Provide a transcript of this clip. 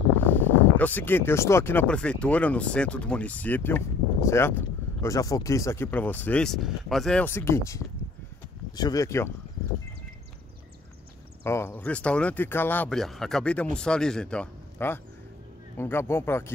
É o seguinte, eu estou aqui na prefeitura, no centro do município, certo? Eu já foquei isso aqui para vocês, mas é o seguinte, deixa eu ver aqui, ó. Ó, restaurante Calábria, acabei de almoçar ali, gente, ó, tá? Um lugar bom para aqui.